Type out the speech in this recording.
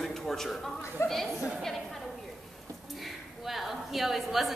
Torture. This is getting kind of weird. Well, he always wasn't.